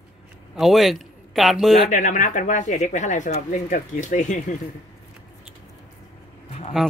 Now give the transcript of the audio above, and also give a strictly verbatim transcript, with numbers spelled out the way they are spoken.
เอาเว้ยกาดมือ แล้วเดี๋ยวเรามานับกันว่าเสีย deck ไปเท่าไหร่สำหรับเล่นกับกีซี่ เอา